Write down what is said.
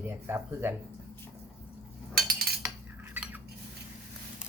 แดกตับคือกัน